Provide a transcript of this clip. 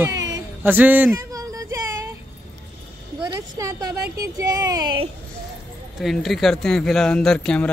अश्विन बोल दो जय गोरक्षनाथ बाबा की जय। तो एंट्री करते हैं फिलहाल अंदर कैमरा।